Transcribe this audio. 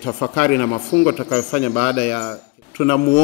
Tafakari na mafungo tutakayofanya baada ya.